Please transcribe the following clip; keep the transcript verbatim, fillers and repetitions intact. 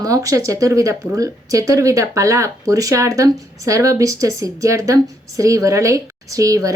మోక్ష చతుర్విధ పురు చతుర్విధ ఫల పురుషార్థం సర్వభీష్ట సిద్ధ్యర్థం శ్రీ వరలై శ్రీ వర.